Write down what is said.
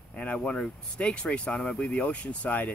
And I won a stakes race on him, I believe the Oceanside.